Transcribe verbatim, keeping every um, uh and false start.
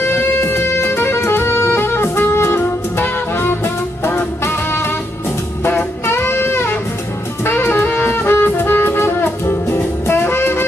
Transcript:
(no speech)